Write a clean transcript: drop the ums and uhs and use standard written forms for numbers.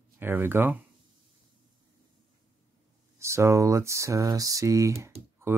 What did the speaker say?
Here we go. So let's see who we